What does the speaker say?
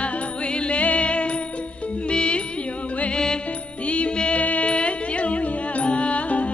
ဝေလေမင်းပြောဝဲဒီမဲ့ပြုံးရ။